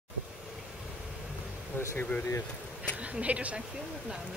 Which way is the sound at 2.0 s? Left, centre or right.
Left.